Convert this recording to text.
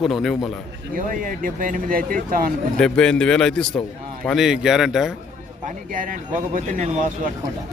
నువ్వు మళ్ళా? 78 అయితే ఇస్తాం అనుకున్నా. 78,000 అయితే ఇస్తావు. పని గ్యారంటీ? పని గ్యారెంటీ, పోకపోతే నేను వాసు పట్టుకుంటా.